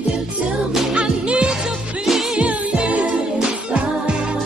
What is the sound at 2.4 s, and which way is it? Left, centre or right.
Music, right.